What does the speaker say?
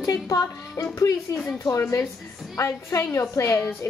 Take part in pre-season tournaments and train your players.